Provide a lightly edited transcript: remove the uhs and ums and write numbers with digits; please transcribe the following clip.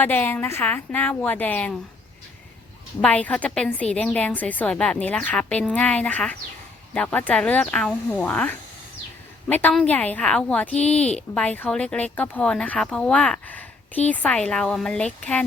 แดงนะคะ หน้าวัวแดง ใบเขาจะเป็นสีแดงๆสวยๆแบบนี้ละค่ะ เป็นง่ายนะคะ เราก็จะเลือกเอาหัว ไม่ต้องใหญ่ค่ะ เอาหัวที่ใบเขาเล็กๆก็พอนะคะ เพราะว่าที่ใส่เรามันเล็กแค่